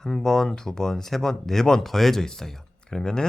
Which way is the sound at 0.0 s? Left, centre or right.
Centre.